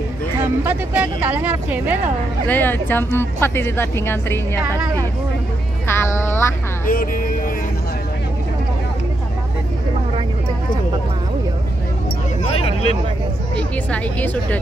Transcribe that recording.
Jam 4 itu aku gak oleh ngarep dhewe lho. Lah ya jam 4 itu tadi ngantrinya tadi. Kalah. Emang ora nyuting jam 4 mau ya. Iki saiki sudah.